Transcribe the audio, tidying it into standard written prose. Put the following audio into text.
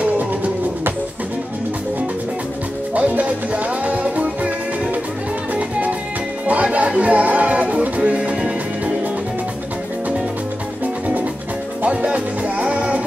Under the apple tree. Under the apple tree. Under the apple.